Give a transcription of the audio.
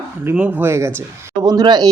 Remove হয়ে গেছে। তো বন্ধুরা, এই